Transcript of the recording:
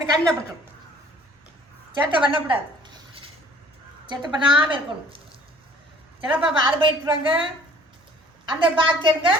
கண்ணில் பட்டுரும். சேட்டை பண்ணக்கூடாது, சேட்டை பண்ணாமல் இருக்கணும். சிலப்பாப்பா அதை போயிட்டுருவாங்க. அந்த பாக்ஸ் எடுங்க.